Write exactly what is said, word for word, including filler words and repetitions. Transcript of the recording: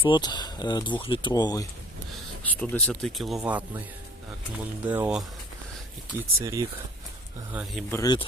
Двохлітровий, сто десять кіловатний. Так, Мондео, який це рік? Ага, гібрид.